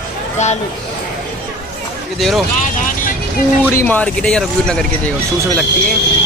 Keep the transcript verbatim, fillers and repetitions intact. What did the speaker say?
चालू। ये देख रहे हो पूरी मार्केट है ये रघुवीर नगर की, देखो शुरू से लगती है।